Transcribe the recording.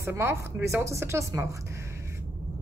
Er macht und wieso dass er das macht.